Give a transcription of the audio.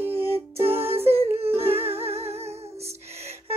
It doesn't last.